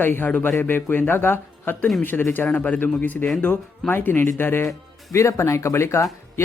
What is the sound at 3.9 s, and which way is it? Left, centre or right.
Speech, left.